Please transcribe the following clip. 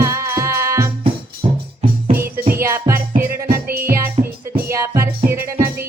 सीस दिया पर सिरड़ न दिया, सीस दिया पर सिरड़ न।